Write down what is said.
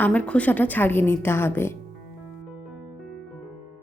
আমের খোসাটা ছাড়িয়ে নিতে হবে।